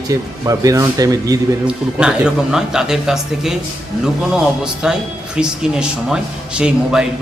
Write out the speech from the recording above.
বা বেরানোর টাইমে দিয়ে দিবেন, এরকম কোনো কথা? না, এরকম নয়। তাদের কাছ থেকে লুকোনো অবস্থায় ফ্রিস্কিনের সময় সেই মোবাইল।